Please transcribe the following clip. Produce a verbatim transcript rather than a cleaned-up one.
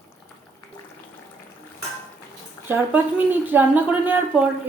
চার পাঁচ মিনিট রান্না করে নেওয়ার পর।